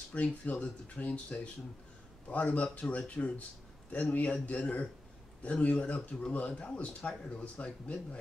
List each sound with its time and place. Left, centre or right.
0.1 s speech: left
2.2 s speech: left